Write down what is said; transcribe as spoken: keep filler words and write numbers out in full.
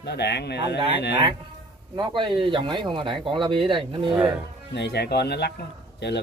Nó đạn nè. Không đạn, đạn. Nó có dòng ấy không mà đạn còn la bi ở đây, nó mi ở đây. Này xài con nó lắc trợ lực.